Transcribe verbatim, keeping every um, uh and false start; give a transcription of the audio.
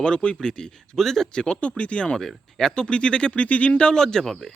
সবার উপরই প্রীতি। বোঝা যাচ্ছে কত প্রীতি আমাদের। এত প্রীতি দেখে প্রীতি জিনটাও লজ্জা পাবে।